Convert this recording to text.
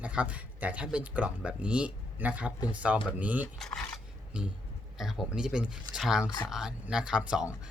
นะครับ แต่ถ้าเป็นกล่องแบบนี้นะครับ เป็นซองแบบนี้ นี่นะครับผมอันนี้จะเป็นชางสารนะครับสอง